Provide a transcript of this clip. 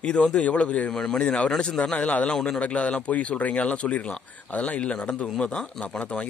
இது வந்து எவ்வளோ பெரிய மனிதன். அவர் நினச்சிருந்தாருன்னா அதெல்லாம் ஒன்றும் நடக்கல, அதெல்லாம் போய் சொல்கிறீங்க, அதெல்லாம் சொல்லிடலாம். அதெல்லாம் இல்லை, நடந்தது உண்மை தான். நான் பணத்தை வாங்கி.